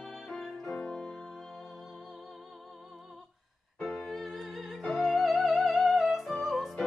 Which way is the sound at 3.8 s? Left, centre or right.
Centre.